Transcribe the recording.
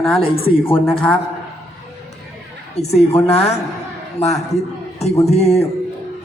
นะเหลืออีก4คนนะครับ อีก4คนนะ มาที่คุณพี่